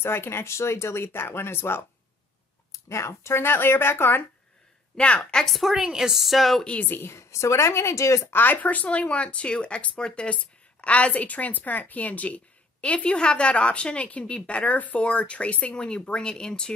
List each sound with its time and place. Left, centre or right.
0.0 s speech: left
2.7 s speech: left
4.9 s speech: left
5.4 s speech: centre
5.8 s speech: centre
6.6 s speech: left
6.9 s a woman's voice: left
8.3 s speech: left
8.6 s a woman's voice: left